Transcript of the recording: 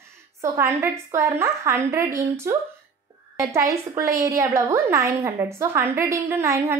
So 100 ஸ்கொயர்னா 100 into டைல்ஸுக்குள்ள area எவ்வளவு? 900. So 100 into 900.